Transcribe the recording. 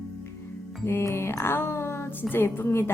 네, 아우 진짜 예쁩니다.